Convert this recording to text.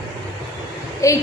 এই।